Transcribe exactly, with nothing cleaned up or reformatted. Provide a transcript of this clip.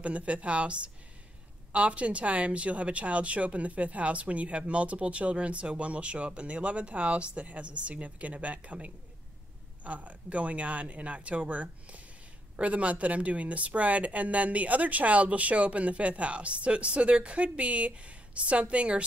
In the fifth house. Oftentimes you'll have a child show up in the fifth house when you have multiple children. So one will show up in the eleventh house that has a significant event coming, uh, going on in October or the month that I'm doing the spread. And then the other child will show up in the fifth house. So, so there could be something or